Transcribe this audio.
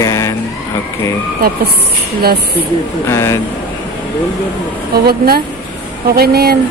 Yan, okay. Tapos last. Add. Oh, wag na. Okay na yan.